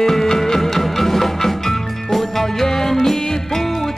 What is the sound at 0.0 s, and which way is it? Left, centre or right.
Music, centre.